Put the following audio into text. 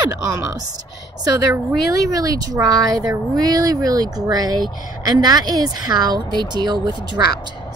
Almost. So they're really, really dry. They're really, really gray, and that is how they deal with drought.